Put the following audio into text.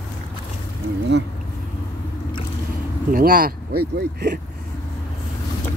Ayan na. Nga nga. Wait, wait.